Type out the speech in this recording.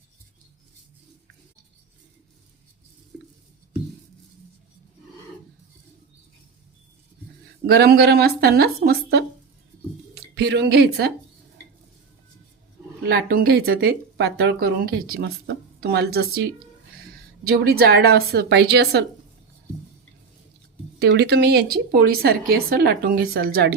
गरम गरम असतानाच मस्त फिरून घ्यायचं, लाटून घ्यायचं, ते पातळ करून घ्यायची मस्त. तुम्हाला जशी जेवढी जाड असं पाहिजे असेल तेवढी तुम्ही याची पोळीसारखी असं लाटून घेसाल जाडी.